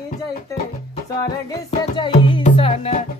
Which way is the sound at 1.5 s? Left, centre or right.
Centre.